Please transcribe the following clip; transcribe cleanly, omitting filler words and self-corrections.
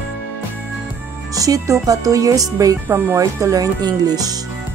She took a 2 years break from work to learn English.